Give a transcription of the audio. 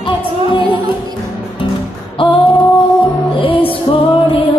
At me. Oh, it's for the